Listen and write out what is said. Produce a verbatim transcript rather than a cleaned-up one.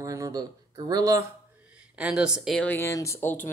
Rhino the Gorilla, and this Aliens Ultimate.